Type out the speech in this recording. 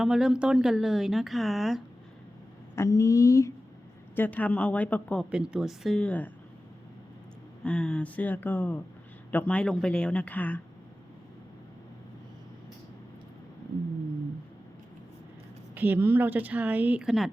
เรามาเริ่มต้นกันเลยนะคะ อันนี้ จะทำเอาไว้ประกอบเป็นตัวเสื้อ เสื้อก็ดอกไม้ลงไปแล้วนะคะ เข็มเราจะใช้ขนาด